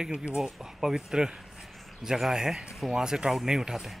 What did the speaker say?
क्योंकि वो पवित्र जगह है, तो वहाँ से ट्राउट नहीं उठाते।